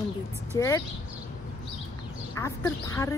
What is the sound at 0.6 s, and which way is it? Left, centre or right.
Speech, centre.